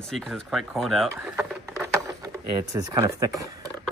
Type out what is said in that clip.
See, because it's quite cold out, it is kind of thick.